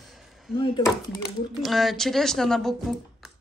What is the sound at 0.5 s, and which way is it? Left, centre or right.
Speech, centre.